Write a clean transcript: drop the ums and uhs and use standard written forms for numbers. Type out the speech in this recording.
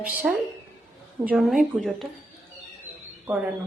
ব্যবসার জন্যই পুজোটা করানো।